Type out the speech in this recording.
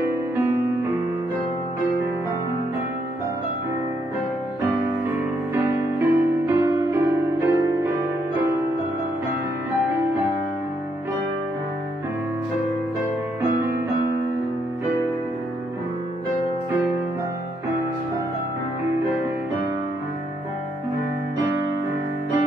(no speech)